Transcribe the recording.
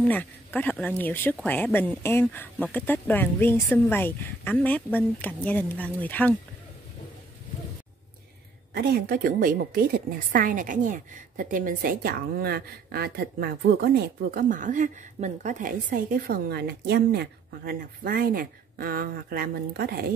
Nè, có thật là nhiều sức khỏe, bình an, một cái Tết đoàn viên sum vầy, ấm áp bên cạnh gia đình và người thân. Ở đây Hạnh có chuẩn bị 1 ký thịt nạc xay nè cả nhà. Thịt thì mình sẽ chọn thịt mà vừa có nạc vừa có mỡ ha. Mình có thể xay cái phần nạc dăm nè, hoặc là nạc vai nè, hoặc là mình có thể.